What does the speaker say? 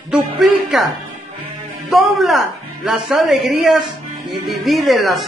Duplica, dobla las alegrías y divide las